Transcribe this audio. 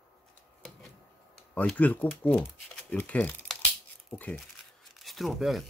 아, 입구에서 꼽고 이렇게. 오케이. 시트로가 빼야겠다.